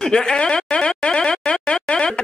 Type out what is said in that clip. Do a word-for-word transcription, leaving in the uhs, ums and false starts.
Yeah.